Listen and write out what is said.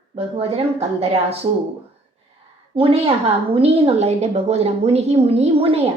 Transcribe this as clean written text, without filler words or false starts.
ബഹുവചനം കന്ദരാസു. മുനയഹ, മുനി എന്നുള്ളതിന്റെ ബഹുവചനം മുനിഹി മുനി മുനയ.